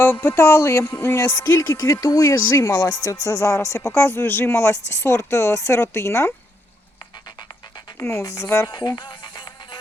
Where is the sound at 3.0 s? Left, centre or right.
Left.